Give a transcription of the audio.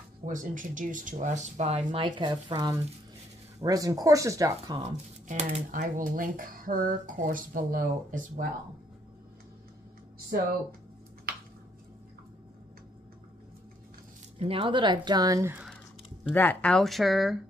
Was introduced to us by Micah from resincourses.com, and I will link her course below as well. So now that I've done that outer